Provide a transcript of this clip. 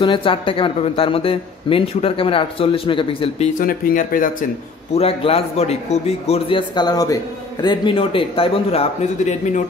পিছনে চারটা ক্যামেরা পাবেন, তার মধ্যে main shooter camera 48 megapixel, পিছনে ফিঙ্গার পেয়ে যাচ্ছেন, পুরা গ্লাস বডি, খুবই গর্জিয়াস কালার হবে রেডমি নোট 8। তাই বন্ধুরা, আপনি যদি রেডমি নোট